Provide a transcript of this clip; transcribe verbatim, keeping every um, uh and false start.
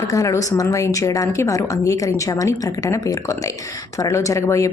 మార్గాలలో సమన్వయం చేయడానికి వారు అంగీకరించామని ప్రకటన పేర్కొంది. త్వరలో జరగబోయే.